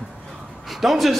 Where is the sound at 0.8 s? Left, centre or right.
Centre.